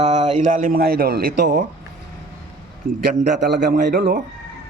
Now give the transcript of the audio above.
Ilalim mga idol. Ito oh. Ganda talaga mga idol oh.